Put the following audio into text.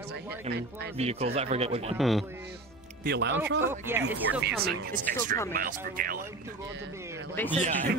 Vehicles, I forget which one. The Elantra? Oh, yeah, it's still coming. It's still coming. Miles per gallon. They said